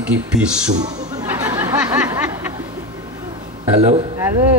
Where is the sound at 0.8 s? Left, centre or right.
Centre.